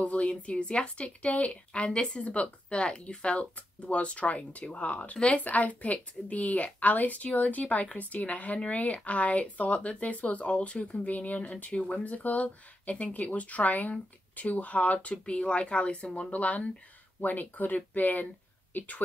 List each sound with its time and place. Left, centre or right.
0.0 s a woman's voice: left